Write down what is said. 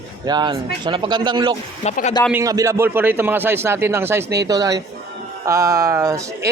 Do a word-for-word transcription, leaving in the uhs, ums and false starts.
Yan. So napagandang look, napakadaming available po rito mga size natin. Ang size nito ay ah,